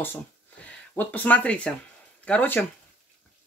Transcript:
Вот посмотрите. Короче,